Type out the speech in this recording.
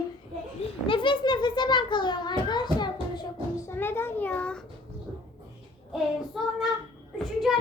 Nefes nefese ben kalıyorum arkadaşlar konuşa konuşa. Neden ya? Sonra üçüncü.